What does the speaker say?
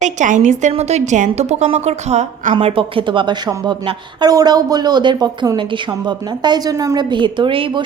তাই চাইনিজদের মতো ওই জ্যান্ত পোকামাকড় খাওয়া আমার পক্ষে তো বাবা সম্ভব না, আর ওরাও বললো ওদের পক্ষেও নাকি সম্ভব না। তাই জন্য আমরা ভেতরেই বসে।